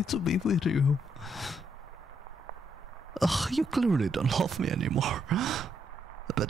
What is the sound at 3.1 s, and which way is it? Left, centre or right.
Speech, centre.